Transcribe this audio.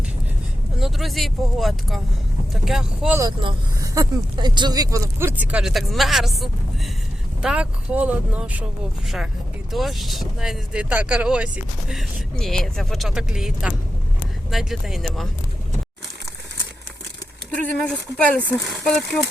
Ну, друзі, і погодка. Таке холодно. Чоловік воно в куртці каже, так змерз. Так холодно, що взагалі. І дощ, навіть не здає, так, каже, осінь. Ні, це початок літа. Навіть людей нема. Друзі, ми вже скупилися. Купили такі.